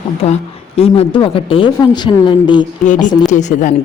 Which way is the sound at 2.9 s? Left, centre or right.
Left.